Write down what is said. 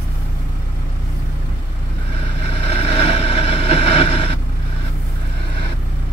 (no speech)